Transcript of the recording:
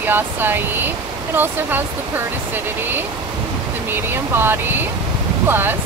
The acai. It also has the pert acidity, the medium body, plus